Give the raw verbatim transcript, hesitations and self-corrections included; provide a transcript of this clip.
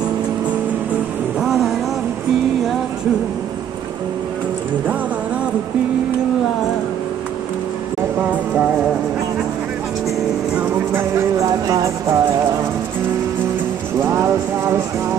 You know that I would be untrue. You know that I would be a liar. Light my fire. Come on, baby, light my fire. Try to satisfy.